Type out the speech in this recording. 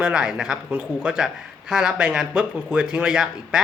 มื่อไหร่นะครับ คุณครูก็จะถ้ารับใบงานปุ๊บคุณครูจะทิ้งระยะอีกแป๊บ